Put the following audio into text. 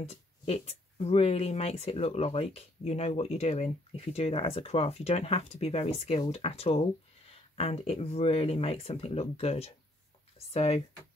It really makes it look like you know what you're doing if you do that as a craft. You don't have to be very skilled at all, and it really makes something look good. So.